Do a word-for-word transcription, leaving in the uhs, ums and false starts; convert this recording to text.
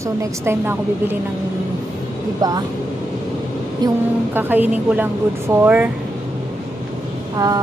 So, next time na ako bibili ng iba. Yung kakainin ko lang good for uh,